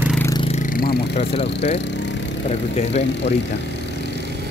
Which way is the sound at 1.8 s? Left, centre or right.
Left.